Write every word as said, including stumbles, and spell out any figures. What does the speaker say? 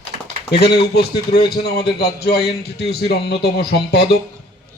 এখানে উপস্থিত রয়েছেন আমাদের রাজ্য আইএনটিটিইউসির অন্যতম সম্পাদক।